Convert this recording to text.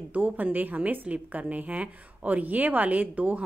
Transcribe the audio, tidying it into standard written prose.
दो फंदे हमें स्लिप करने हैं और ये वाले दो।